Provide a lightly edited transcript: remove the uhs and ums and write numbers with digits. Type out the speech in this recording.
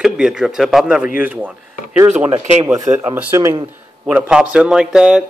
Could be a drip tip. I've never used one. Here's the one that came with it. I'm assuming when it pops in like that,